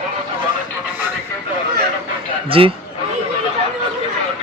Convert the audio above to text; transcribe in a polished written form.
জি।